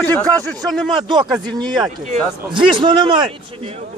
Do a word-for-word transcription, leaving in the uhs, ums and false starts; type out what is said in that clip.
Потім кажуть, що нема доказів ніяких. Звісно, немає.